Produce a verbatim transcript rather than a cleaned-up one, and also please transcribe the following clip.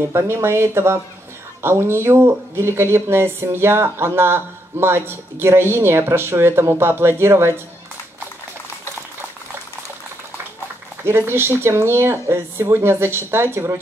Помимо этого, а у нее великолепная семья, она мать-героиня, я прошу этому поаплодировать. И разрешите мне сегодня зачитать и вручить.